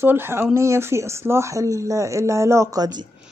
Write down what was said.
صلح أو نية في إصلاح العلاقة دي.